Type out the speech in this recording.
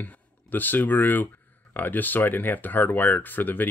the Subaru, just so I didn't have to hardwire it for the video.